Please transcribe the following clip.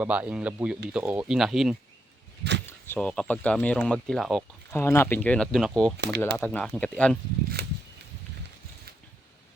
Babaeng labuyo dito o inahin. So kapag ka mayroong magtilaok, hahanapin ko yun at doon ako maglalatag ng aking katian.